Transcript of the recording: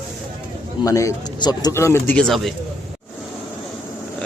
মানে চট্টগ্রামের দিকে যাবে।